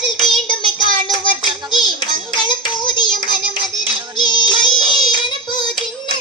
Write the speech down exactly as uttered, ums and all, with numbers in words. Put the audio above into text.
വീണ്ടും കാണുവ തിങ്കി മംഗള പൂതിയ മനമതിരങ്ങി.